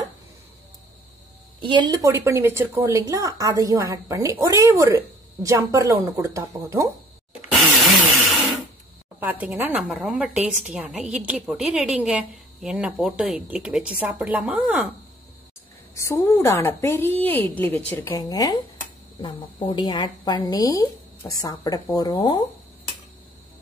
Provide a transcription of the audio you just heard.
எள்ளு பொடி பண்ணி வச்சிருக்கோம் இல்லைங்களா, அதையும் ஆட் பண்ணி ஒரே ஒரு ஜம்பர்ல ஒன்று கொடுத்தா போதும். பாத்தீங்கன்னா நம்ம ரொம்ப டேஸ்டியான இட்லி பொடி ரெடிங்க. எண்ணெய் போட்டு இட்லிக்கு வச்சு சாப்பிடலாமா? சூடான பெரிய இட்லி வச்சிருக்கேங்க. நம்ம பொடி ஆட் பண்ணி இப்ப சாப்பிட போறோம்.